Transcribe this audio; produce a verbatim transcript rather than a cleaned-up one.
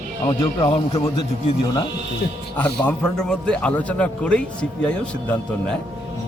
আমার জোর করে আমার মুখের মধ্যে ঢুকিয়ে দিও না। আর বামফ্রন্টের মধ্যে আলোচনা করেই সিপিআইএম সিদ্ধান্ত নেয়।